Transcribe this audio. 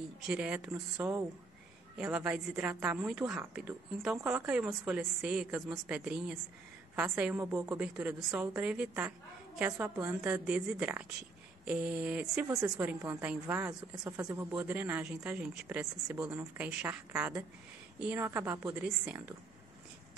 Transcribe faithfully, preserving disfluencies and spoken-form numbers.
Direto no sol, ela vai desidratar muito rápido. Então, coloca aí umas folhas secas, umas pedrinhas, faça aí uma boa cobertura do solo para evitar que a sua planta desidrate. É, se vocês forem plantar em vaso, é só fazer uma boa drenagem, tá, gente? Pra essa cebola não ficar encharcada e não acabar apodrecendo.